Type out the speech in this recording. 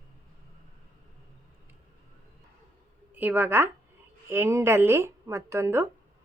ಇವಾಗ ಎಂಡಲ್ಲಿ ಮತ್ತೊಂದು.